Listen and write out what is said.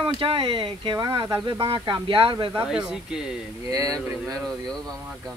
Mucha, que tal vez van a cambiar, ¿verdad? Ahí sí que bien, primero Dios, vamos a cambiar.